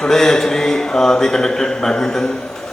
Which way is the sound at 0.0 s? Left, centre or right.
Centre.